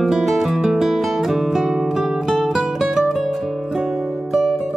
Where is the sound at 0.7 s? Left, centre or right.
Centre.